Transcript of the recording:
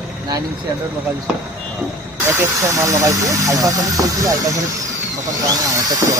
9 ইঞ্চি Android লগাই দিছোঁ। এপেক্সৰ মাল লগাইছোঁ। হাইপাৰচনিক কৰিছিলোঁ, হাইপাৰচনিক পচন্দ কৰা নাই, এপেক্স।